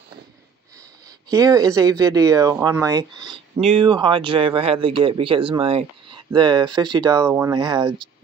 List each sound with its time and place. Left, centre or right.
1.3 s speech: centre